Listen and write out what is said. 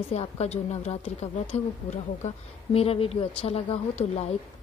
से आपका जो नवरात्रि का व्रत है वो पूरा होगा। मेरा वीडियो अच्छा लगा हो तो लाइक।